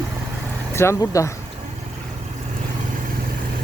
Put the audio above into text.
Tren burada.